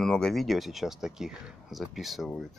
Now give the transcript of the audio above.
Много видео сейчас таких записывают.